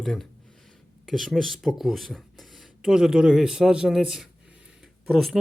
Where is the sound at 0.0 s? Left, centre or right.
Centre.